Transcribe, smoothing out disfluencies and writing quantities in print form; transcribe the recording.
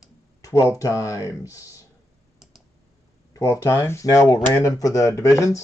12 times. 12 times. Now we'll random for the divisions.